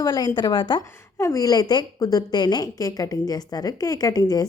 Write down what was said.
12 అయిన తర్వాత వీలైతే కుదిరితేనే కేక్ కటింగ్ చేస్తారు. కేక్ కటింగ్ చేసి.